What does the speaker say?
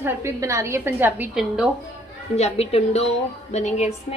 हरप्रीत बना रही है पंजाबी टंडो। पंजाबी टंडो बनेंगे इसमें।